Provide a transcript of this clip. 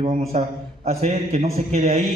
Vamos a hacer que no se quede ahí.